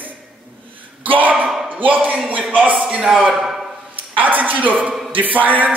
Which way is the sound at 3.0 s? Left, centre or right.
Centre.